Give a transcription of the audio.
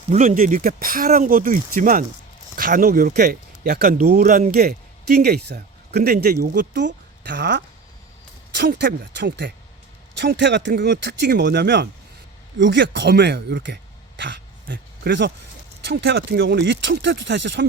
물론 이제 이렇게 파란 것도 있지만 간혹 이렇게 약간 노란 게 띈 게 있어요. 근데 이제 요것도 다 청태입니다. 청태. 청태 같은 경우는 특징이 뭐냐면 여기가 검해요. 이렇게 다. 네. 그래서 청태 같은 경우는 이 청태도 사실